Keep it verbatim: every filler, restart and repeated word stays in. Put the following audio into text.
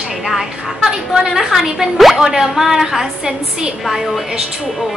ใช้ได้ค่ะเอาอีกตัวหนึ่งนะคะนี้เป็น Bioderma นะคะ Sensi Bio เอช ทู โอ.